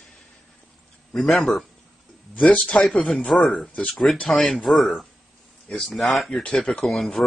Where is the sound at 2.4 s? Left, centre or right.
Centre.